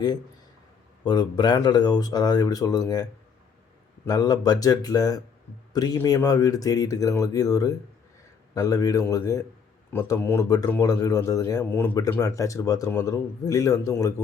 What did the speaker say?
ஒரு branded house, அதாவது எப்படி சொல்கிறதுங்க, நல்ல பட்ஜெட்டில் ப்ரீமியமாக வீடு தேடிட்டு இருக்கிறவங்களுக்கு இது ஒரு நல்ல வீடு. உங்களுக்கு மொத்தம் 3 பெட்ரூமோட அந்த வீடு வந்ததுங்க. 3 பெட்ரூமே அட்டாச்சு பாத்ரூம் வந்துடும். வெளியில் வந்து உங்களுக்கு.